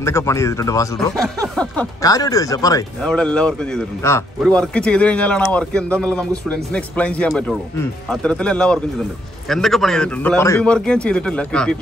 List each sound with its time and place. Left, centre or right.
0.0 s speech: centre